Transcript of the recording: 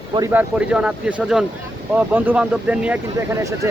পরিবার পরিজন, আত্মীয় স্বজন ও বন্ধু বান্ধবদের নিয়ে কিন্তু এখানে এসেছে।